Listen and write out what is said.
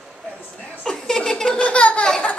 And as nasty as